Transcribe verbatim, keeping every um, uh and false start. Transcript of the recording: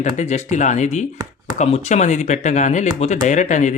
ఏంటంటే జస్ట్ ఇలా అనేది ఒక ముత్యం అనేది పెట్టగానే, లేకపోతే డైరెక్ట్ అనేది.